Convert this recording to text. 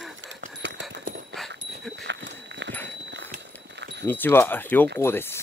道は良好です。